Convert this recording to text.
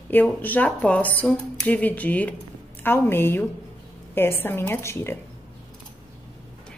Eu já posso dividir ao meio essa minha tira.